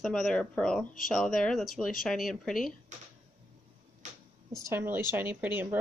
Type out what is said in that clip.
The mother of pearl shell there that's really shiny and pretty. This time really shiny, pretty, and